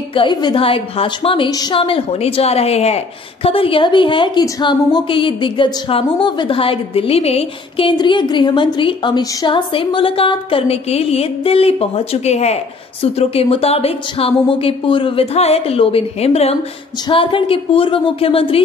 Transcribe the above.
कई विधायक भाजपा में शामिल होने जा रहे हैं। खबर यह भी है कि झामुमो के ये दिग्गज झामुमो विधायक दिल्ली में केंद्रीय गृह मंत्री अमित शाह से मुलाकात करने के लिए दिल्ली पहुंच चुके हैं। सूत्रों के मुताबिक झामुमो के पूर्व विधायक लोबिन हेम्ब्रम, झारखंड के पूर्व मुख्यमंत्री